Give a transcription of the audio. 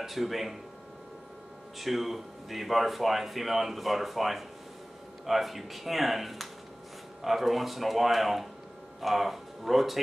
Tubing to the butterfly, female end of the butterfly. If you can, every once in a while, rotate.